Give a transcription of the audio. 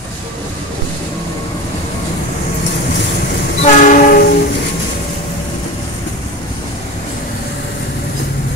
(no speech)